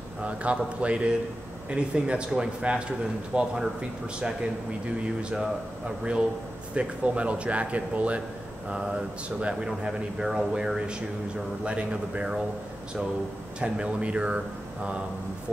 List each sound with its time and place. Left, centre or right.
0.2 s speech: right
5.0 s speech: centre
13.6 s speech: right